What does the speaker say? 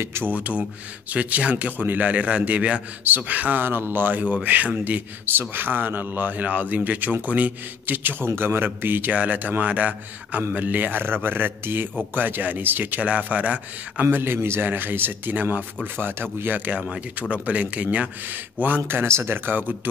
Jechuutu jechi hanqi kun ilaale irraan deebi'a. Subhaanallaahi wabihamdi, subhaanallaahi alcaziim jechuun kuni jechi kun gama Rabbii jaalatamaadha. Ammallee arraba irratti hoggaa ja'aniis jecha laafaadha. Ammallee miizaana keessatti namaaf ulfaata guyyaa qiyaamaa jechuudha. Obboleen keenya, waan kana sadarkaa guddoo.